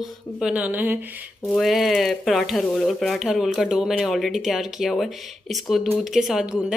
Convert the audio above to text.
बनाना है वो है पराठा रोल, और पराठा रोल का डो मैंने ऑलरेडी तैयार किया हुआ है। इसको दूध के साथ गूंदा।